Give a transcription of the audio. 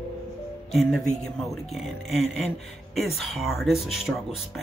In the vegan mode again. And it's hard. It's a struggle.